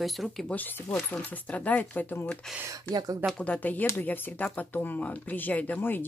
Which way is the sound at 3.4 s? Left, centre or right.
Left.